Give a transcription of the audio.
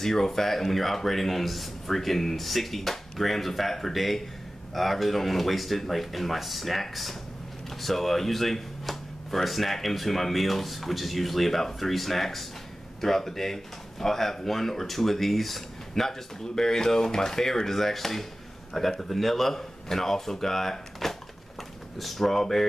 Zero fat, and when you're operating on freaking 60 grams of fat per day, I really don't want to waste it like in my snacks. So usually for a snack in between my meals, which is usually about 3 snacks throughout the day, I'll have 1 or 2 of these. Not just the blueberry though. My favorite is actually, I got the vanilla, and I also got the strawberry.